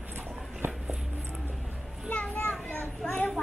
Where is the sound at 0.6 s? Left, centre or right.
Right.